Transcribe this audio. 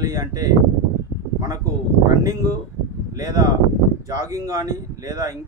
అంటే మనకు రన్నింగ్ లేదా జాగింగ్ కానీ లేదా.